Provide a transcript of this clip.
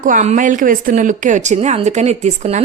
అమ్మాయిలకి వేస్తున్న లుక్కే వచ్చింది, అందుకని ఇది తీసుకున్నాను.